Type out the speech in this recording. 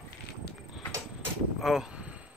Oh.